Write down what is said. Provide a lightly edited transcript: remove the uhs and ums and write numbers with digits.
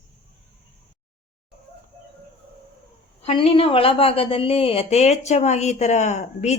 ಹಣ್ಣಿನ ಒಳಭಾಗದಲ್ಲಿ ಯಥೇಚ್ಛವಾಗಿ ಈ ಥರ ಬೀಜ.